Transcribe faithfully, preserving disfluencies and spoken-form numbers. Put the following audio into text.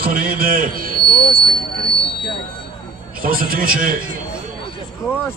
Koride. Što se tiče.